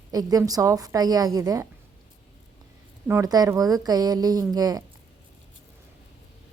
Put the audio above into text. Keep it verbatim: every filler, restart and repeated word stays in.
ಏಕ್ದಮ್ ಸಾಫ್ಟಾಗಿ ಆಗಿದೆ. ನೋಡ್ತಾ ಇರ್ಬೋದು, ಕೈಯಲ್ಲಿ ಹೀಗೆ.